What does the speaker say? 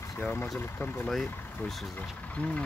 Yağmacılıktan dolayı huysuzlar.